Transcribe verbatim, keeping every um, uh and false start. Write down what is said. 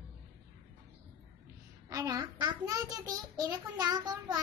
আর আপনারা যদি এরকম জামা কাপড়।